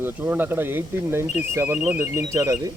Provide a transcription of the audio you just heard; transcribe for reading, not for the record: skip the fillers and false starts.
చూడండి, అక్కడ 1897లో నిర్మించారు అది.